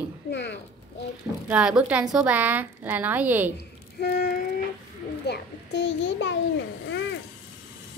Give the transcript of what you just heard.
Này. Rồi bức tranh số 3 là nói gì? Ha, dạo chơi dưới đây nữa.